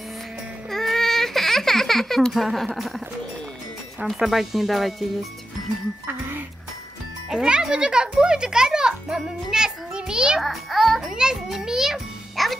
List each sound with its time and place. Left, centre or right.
0.7 s baby cry: centre
4.0 s speech: centre
6.0 s speech: right
7.2 s a child's voice: centre
10.4 s a child's voice: centre